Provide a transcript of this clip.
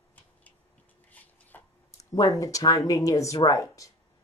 When the timing is right.